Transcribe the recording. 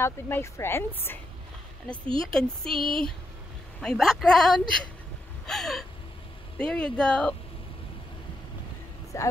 Out with my friends, and as you can see my background, there you go. So I